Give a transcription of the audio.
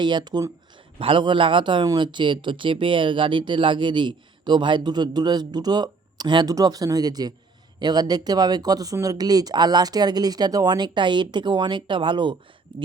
এতক্ষণ ভালো করে লাগাতে হবে মনে হচ্ছে। তো চেপে আর গাড়িতে লাগিয়ে দিই। তো ভাই দুটো দুটো দুটো, হ্যাঁ দুটো অপশান হয়ে গেছে। এবার দেখতে পাবে কত সুন্দর গ্লিচ। আর লাস্টের গ্লিচটা তো অনেকটা এর থেকেও অনেকটা ভালো।